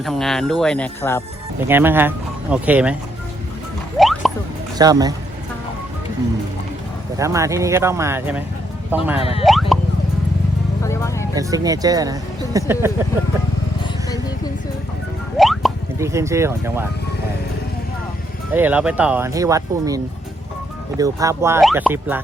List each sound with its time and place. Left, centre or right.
0.0 s speech: centre
1.6 s speech: centre
3.9 s a sound: centre
4.8 s speech: centre
7.2 s speech: centre
9.1 s speech: centre
9.4 s a sound: centre
10.8 s music: centre
11.3 s speech: centre
15.4 s a sound: centre
18.5 s speech: centre
21.0 s speech: centre